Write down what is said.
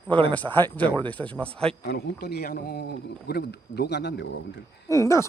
わかりました。はい。じゃあこれで失礼します。はい。本当に、これ動画なんだよ、本当に。うん、だから。